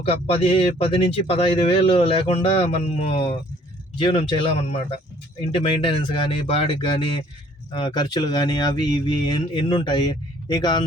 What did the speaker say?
ఒక 10 నుంచి 15,000 లేకుండా మనము జీవనం చేయలేమన్నమాట. ఇంటి మెయింటెనెన్స్ కానీ, బాడికి కానీ, ఖర్చులు కానీ అవి ఇవి ఎన్ని ఉంటాయి. ఇక.